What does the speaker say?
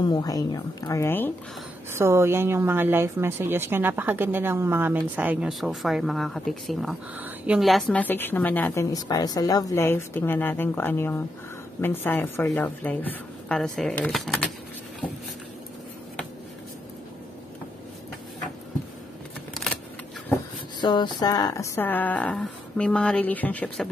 Pamumuhay nyo. Alright? So, yan yung mga life messages nyo. Napakaganda ng mga mensahe nyo so far, mga kapixie, no? Yung last message naman natin is para sa love life. Tingnan natin kung ano yung mensahe for love life para sa your air signs. So, sa may mga relationship sa